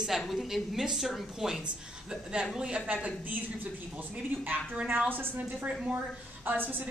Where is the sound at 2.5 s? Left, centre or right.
Right.